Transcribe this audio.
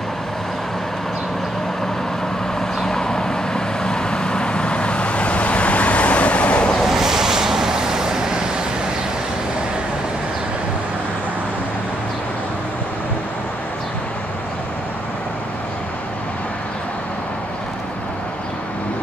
(no speech)